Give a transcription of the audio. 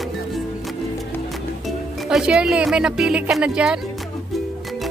Oh, Shirley, may napili ka na dyan?